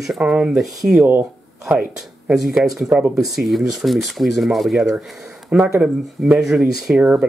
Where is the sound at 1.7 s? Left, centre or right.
Centre.